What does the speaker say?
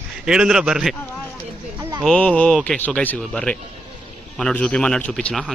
ఏడుందిరా బర్రె? ఓహో okay. So guys బర్రె మనోడు చూపిమన్నాడు, చూపించిన.